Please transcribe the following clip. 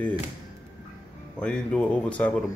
Yeah. Why you didn't do it over top of the